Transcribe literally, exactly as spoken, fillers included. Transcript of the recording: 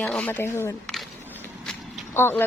ยังออกมาแต่เฮิน ออกแล้ว.